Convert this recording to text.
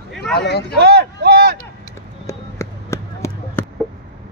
Hello.